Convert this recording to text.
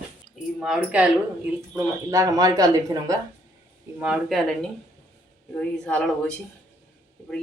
ఈ మామిడికాయలు ఇప్పుడు ఇందాక మామిడికాయలు తెంపినాంగా, ఈ మామిడికాయలన్నీ ఈ సాలలో పోసి ఇప్పుడు.